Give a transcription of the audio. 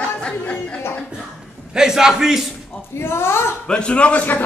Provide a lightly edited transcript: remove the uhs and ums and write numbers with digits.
Hey, zag Wies. Jao? Wils se nog ins get